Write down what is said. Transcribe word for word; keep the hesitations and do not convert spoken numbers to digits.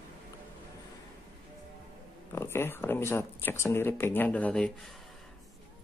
Oke, kalian bisa cek sendiri pingnya dari.